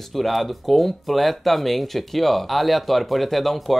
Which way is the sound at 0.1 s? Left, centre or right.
Centre.